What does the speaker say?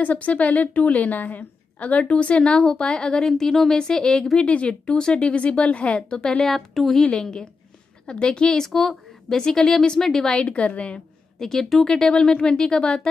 सबसे पहले 2 लेना है। अगर 2 से ना हो पाए, अगर इन तीनों में से एक भी डिजिट 2 से डिविजिबल है तो पहले आप 2 ही लेंगे। अब देखिए इसको बेसिकली हम इसमें डिवाइड कर रहे हैं। देखिए 2 के टेबल में 20 कब आता है?